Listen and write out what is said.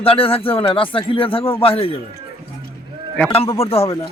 দাঁড়িয়ে থাকতে হবে না, রাস্তা ক্লিয়ার থাকবে, বাইরে যাবে, ক্যাম্পে পড়তে হবে না।